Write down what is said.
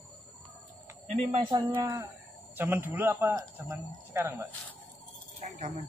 Ini maesannya zaman dulu apa zaman sekarang, Pak? Yang zaman.